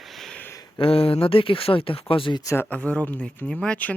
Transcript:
На деяких сайтах вказується виробник Німеччина.